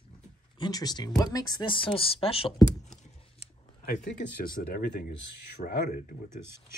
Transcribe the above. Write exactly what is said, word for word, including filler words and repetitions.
Interesting. What makes this so special? I think it's just that everything is shrouded with this.